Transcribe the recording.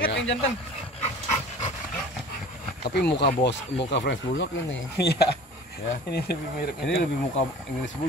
Yang jantan. Tapi muka bos, muka French Bulldog ini. Iya. Ya. Ini lebih mirip. Ini lebih muka English Bulldog.